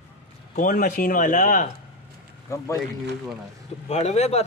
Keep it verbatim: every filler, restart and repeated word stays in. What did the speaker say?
कौन मशीन वाला? कंपनी। एक न्यूज़ बना। तो भड़वे।